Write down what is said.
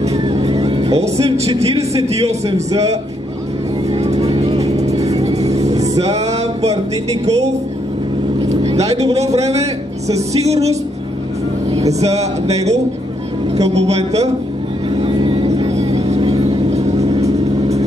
8:48 за Мартин Николов. Най-добро време със сигурност за него към момента.